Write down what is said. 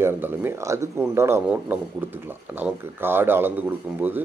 இருந்தாலுமே அதுக்கு உண்டான அமௌண்ட் நம்ம கொடுத்துக்கலாம். நமக்கு கார்டு அளந்து கொடுக்கும்போது.